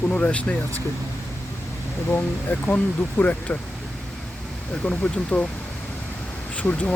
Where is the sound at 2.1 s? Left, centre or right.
Left.